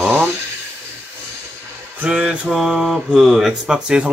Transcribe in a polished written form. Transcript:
그래서 그 엑스박스의